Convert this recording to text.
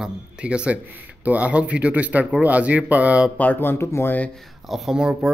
ঠিক আছে, তো আহক ভিডিঅ'টো ষ্টাৰ্ট কৰোঁ। আজিৰ পাৰ্ট ওৱানটোত মই অসমৰ ওপৰত।